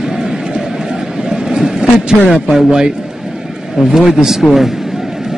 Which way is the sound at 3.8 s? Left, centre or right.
Right.